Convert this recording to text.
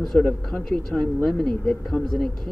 Sort of country time lemonade that comes in a can.